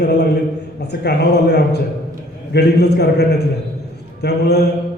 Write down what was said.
करायला लागले असं कानावर आलं आहे आमच्या गडहिंग्लज कारखान्यातल्या. त्यामुळं.